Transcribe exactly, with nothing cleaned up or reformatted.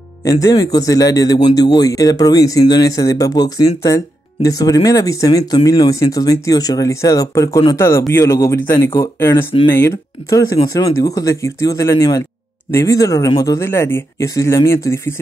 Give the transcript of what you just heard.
Endémicos del área de Wondiwoi en la provincia indonesia de Papúa Occidental, de su primer avistamiento en mil novecientos veintiocho realizado por el connotado biólogo británico Ernst Mayr, solo se conservan dibujos descriptivos del animal. Debido a los remotos del área y a su aislamiento y difícil